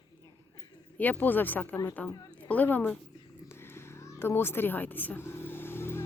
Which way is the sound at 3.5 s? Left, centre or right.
Left.